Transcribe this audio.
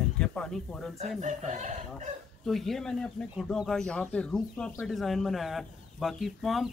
के पानी फ़ौरन से निकल आएगा। तो ये मैंने अपने खुडों का यहाँ पे रूफ टॉप पे डिज़ाइन बनाया है। बाकी फार्म।